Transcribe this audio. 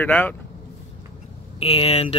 It out, and